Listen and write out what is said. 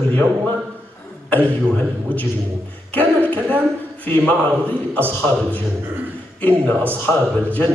اليوم أيها المجرمون. كان الكلام في معرض أصحاب الجنة، إن أصحاب الجنة.